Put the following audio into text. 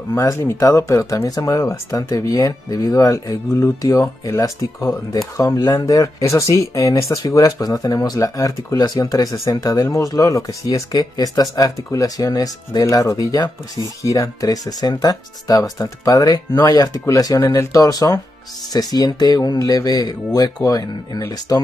más limitado, pero también se mueve bastante bien debido al glúteo elástico de Homelander. Eso sí, en estas figuras pues no tenemos la articulación 360 del muslo. Lo que sí es que estas articulaciones de la rodilla pues sí giran 360. Esto está bastante padre. No hay articulación en el torso. Se siente un leve hueco en el estómago.